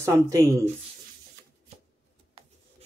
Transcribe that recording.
Some things.